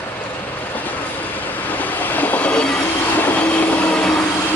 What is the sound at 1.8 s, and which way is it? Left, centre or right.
Train, left.